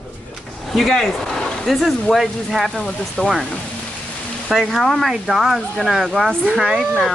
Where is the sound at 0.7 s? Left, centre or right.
Centre.